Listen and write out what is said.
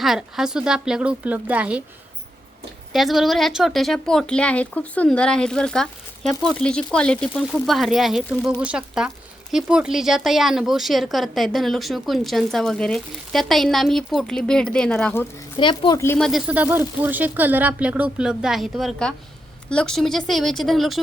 हार हा सुद्धा आपल्याकडे उपलब्ध आहे. त्याचबरोबर ह्या छोट्याशा पोटल्या आहेत, खूप सुंदर आहेत बरं का. ह्या पोटलीची क्वालिटी पण खूप भारी आहे, तुम्ही बघू शकता. ही पोटली ज्या ताई अनुभव शेअर करतायत धनलक्ष्मी कुंचनचा वगैरे, त्या ताईंना आम्ही ही पोटली भेट देणार आहोत. तर या पोटलीमध्ये सुद्धा भरपूरसे कलर आपल्याकडे उपलब्ध आहेत बरं का. लक्ष्मीच्या सेवेचे धनलक्ष्मी.